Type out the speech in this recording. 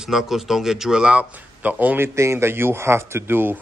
Knuckles don't get drilled out. The only thing that you have to do